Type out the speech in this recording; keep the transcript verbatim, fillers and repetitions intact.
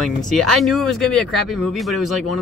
See it. I knew it was gonna be a crappy movie, but it was like one of